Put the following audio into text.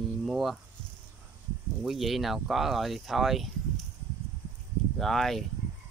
Mua. Quý vị nào có rồi thì thôi. Rồi.